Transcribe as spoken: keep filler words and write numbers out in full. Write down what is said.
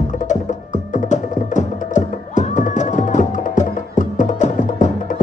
(no speech)